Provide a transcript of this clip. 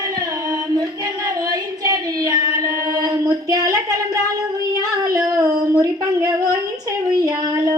ముఖ్యంగా పోయించే ఉయ్యాలో. ముత్యాల తలంబ్రాలు ఉయ్యాలో, మురిపంగ ఓయించే ఉయ్యాలో.